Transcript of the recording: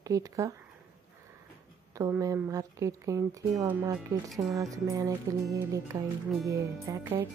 का। तो मैं मार्केट गई थी और मार्केट से वहाँ से मैं आने के लिए लेकर आई हूँ ये रैकेट।